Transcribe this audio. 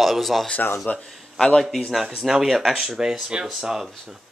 It was all sound, but I like these now because now we have extra bass with the sub. So.